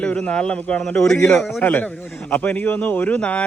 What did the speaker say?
ഒരു നാലെണ്ണം വെക്കുകയാണെന്നുണ്ടെങ്കിൽ 1 കിലോ അല്ലേ? അപ്പൊ എനിക്ക് തോന്നുന്നു ഒരു